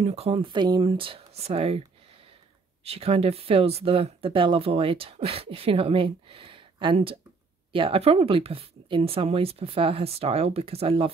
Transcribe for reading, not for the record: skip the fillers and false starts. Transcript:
Unicorn themed, so she kind of fills the Bella void, if you know what I mean. And yeah, I probably in some ways prefer her style because I love